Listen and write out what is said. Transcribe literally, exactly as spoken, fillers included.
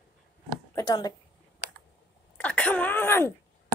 Put down the... Oh, come on!